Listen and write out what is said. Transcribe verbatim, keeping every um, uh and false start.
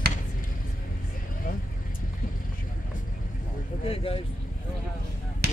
Okay, guys.